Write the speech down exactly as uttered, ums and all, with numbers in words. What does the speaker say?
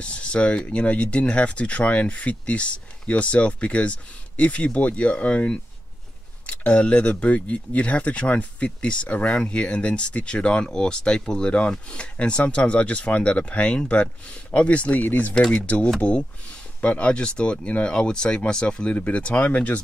So, you know, you didn't have to try and fit this yourself, because if you bought your own uh, leather boot, you, you'd have to try and fit this around here and then stitch it on or staple it on, and sometimes I just find that a pain. But obviously it is very doable. But I just thought, you know, I would save myself a little bit of time and just